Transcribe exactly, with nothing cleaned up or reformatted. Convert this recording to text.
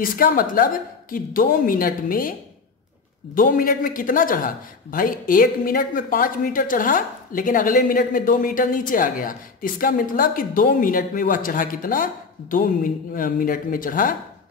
इसका मतलब कि दो मिनट में दो मिनट में कितना चढ़ा भाई, एक मिनट में पाँच मीटर चढ़ा, लेकिन अगले मिनट में दो मीटर नीचे आ गया। तो इसका मतलब कि दो मिनट में वह चढ़ा कितना, दो मिनट में चढ़ा